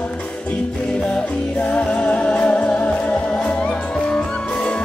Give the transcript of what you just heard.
i te raʻi ra.